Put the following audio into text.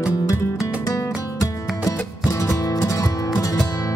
(no speech)